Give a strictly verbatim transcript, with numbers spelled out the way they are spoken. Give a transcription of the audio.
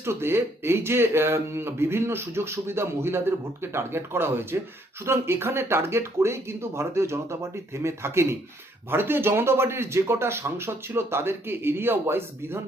ম্যানিফেস্টোতে এই যে উম, বিভিন্ন সুযোগ সুবিধা মহিলাদের ভোটকে টার্গেট করা হয়েছে, সুতরাং এখানে টার্গেট করেই কিন্তু ভারতীয় জনতা পার্টি থেমে থাকেনি। ভারতীয় জনতা পার্টির যে কটা সাংসদ ছিল, তাদেরকে এরিয়া ওয়াইজ বিধান।